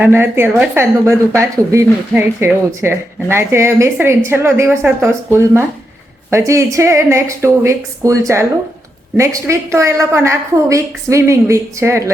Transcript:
અને અત્યારે વરસાદનું બધું પાછું ભીનું થાય છે એવું છે. અને આજે મિશ્રીન છેલ્લો દિવસ હતો સ્કૂલમાં. હજી છે next 2 week school ચાલુ. નેક્સ્ટ વીક તો એ લોકોને આખું week swimming week છે એટલે.